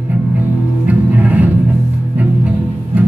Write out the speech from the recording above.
(no speech)